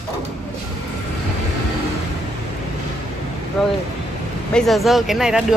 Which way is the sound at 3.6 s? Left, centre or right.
Centre.